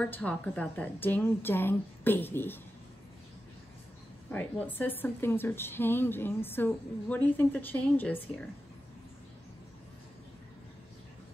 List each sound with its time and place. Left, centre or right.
0.0 s a woman's voice: centre
4.3 s a woman's voice: centre